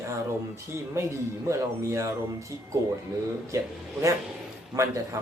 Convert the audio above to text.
อารมณ์ที่ไม่ดีเมื่อเรามีอารมณ์ที่โกรธหรือเกลียดพวกเนี้ยมันจะทำ